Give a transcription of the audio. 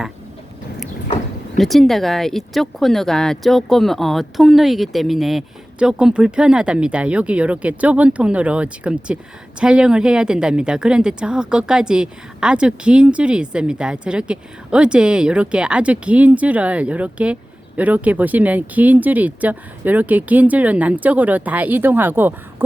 루친다가 이쪽 코너가 조금 통로이기 때문에 조금 불편하답니다. 여기 이렇게 좁은 통로로 지금 촬영을 해야 된답니다. 그런데 저 끝까지 아주 긴 줄이 있습니다. 저렇게 어제 이렇게 아주 긴 줄을 이렇게 보시면 긴 줄이 있죠. 이렇게 긴 줄로 남쪽으로 다 이동하고.